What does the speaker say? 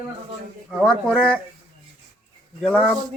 Hour পরে গেলাম।